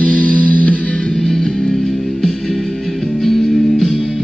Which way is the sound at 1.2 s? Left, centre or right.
Centre.